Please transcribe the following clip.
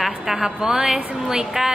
Hasta Japón es muy caro.